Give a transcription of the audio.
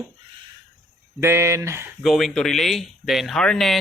Then going to relay, then harness.